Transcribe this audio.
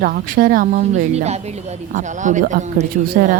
ద్రాక్షారామం వెళ్ళాం. అప్పుడు అక్కడ చూసారా?